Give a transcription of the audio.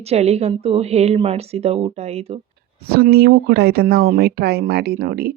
ಚಳಿಗಂತೂ ಹೇಳಿ ಮಾಡಿಸಿದ ಊಟ ಇದು. ಸೊ ನೀವು ಕೂಡ ಇದನ್ನು ಒಮ್ಮೆ ಟ್ರೈ ಮಾಡಿ ನೋಡಿ.